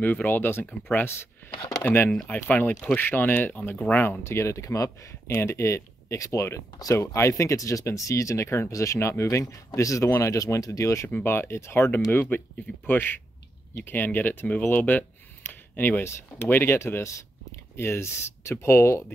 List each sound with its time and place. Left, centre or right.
0.0 s speech: left
4.2 s speech: left
10.3 s speech: left
11.1 s speech: left
11.3 s speech: left